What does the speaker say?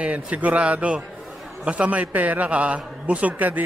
Sigurado, basta may pera ka, busog ka dito.